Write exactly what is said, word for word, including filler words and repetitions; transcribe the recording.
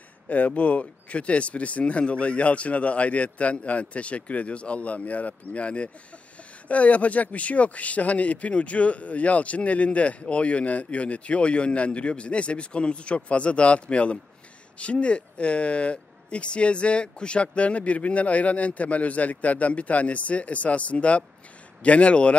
E, bu kötü esprisinden dolayı Yalçın'a da ayrıyetten yani teşekkür ediyoruz. Allah'ım ya Rabbim, yani e, yapacak bir şey yok. İşte hani ipin ucu Yalçın'ın elinde. O yöne, yönetiyor, o yönlendiriyor bizi. Neyse, biz konumuzu çok fazla dağıtmayalım. Şimdi e, X, Y, Z kuşaklarını birbirinden ayıran en temel özelliklerden bir tanesi esasında genel olarak